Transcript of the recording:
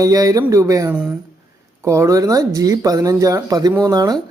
15,000 രൂപയാണ്. കോഡ് വരുന്നത് G15 13 ആണ്.